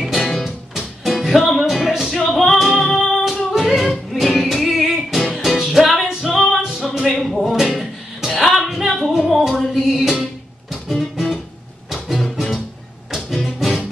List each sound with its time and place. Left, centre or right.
0.2 s music: centre
0.7 s music: centre